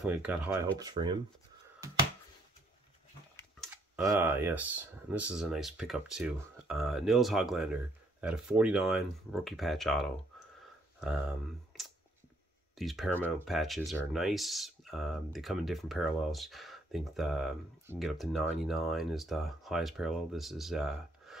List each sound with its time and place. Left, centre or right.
0.0 s speech: centre
3.9 s speech: centre